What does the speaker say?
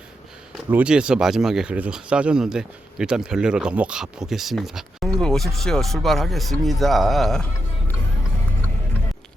로지에서 마지막에 그래도 싸줬는데 일단 별내로 넘어가 보겠습니다. 형들 오십시오. 출발하겠습니다.